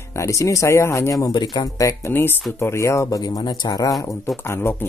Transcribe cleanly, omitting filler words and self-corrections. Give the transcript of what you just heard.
Nah, di sini saya hanya memberikan teknis tutorial bagaimana cara untuk unlocknya.